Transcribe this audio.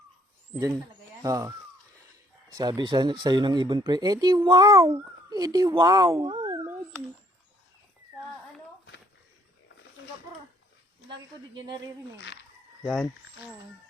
Diyan. Talaga yan? Oo. Sabi sa'yo ng ibon pre, eh di wow! Eh di wow! Wow, magic. Sa ano? Sa Singapore. Lagi ko din yun naririnig. Yan. Oo.